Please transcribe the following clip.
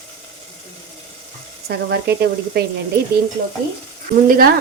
సగం వరకు అయితే ఉడికిపోయిందండి. దీంట్లోకి ముందుగా